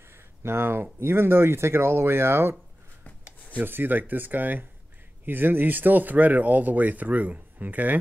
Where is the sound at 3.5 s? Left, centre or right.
Right.